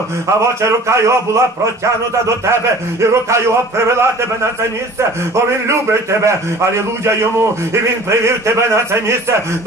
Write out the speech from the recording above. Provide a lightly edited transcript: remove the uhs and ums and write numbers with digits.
А очі рука його була протягнута до тебе, і рука його привела тебе на це місце, бо він любить тебе, алілуя йому, і він привів тебе на це місце.